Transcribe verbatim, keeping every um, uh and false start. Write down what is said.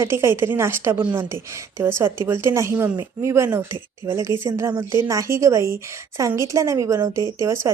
काहीतरी नाश्ता बनवून आणते. तेव्हा स्वाती बोलते, नाही मम्मी, मी बनवते. तेव्हा लगेच इंद्रा म्हणते, नाही ग बाई, सांगितलं ना मी बनवते. तेव्हा स्वाती.